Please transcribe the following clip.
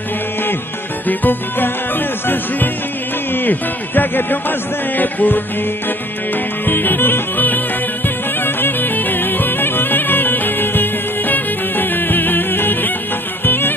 Τι μου κάνες κι εσύ κι αγαπιόμαστε πολύ.